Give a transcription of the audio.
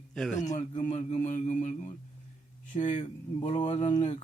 Evet. Gımıl gımıl gımıl gımıl gımıl. Şey Bolovazanlı.